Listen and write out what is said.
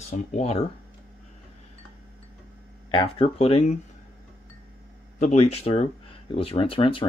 Some water. After putting the bleach through, it was rinse, rinse,